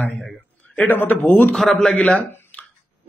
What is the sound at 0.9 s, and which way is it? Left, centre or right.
Speech, left.